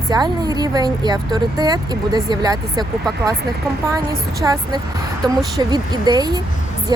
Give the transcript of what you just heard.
Соціальний рівень, і авторитет, і буде з'являтися купа класних компаній сучасних, тому що від ідеї.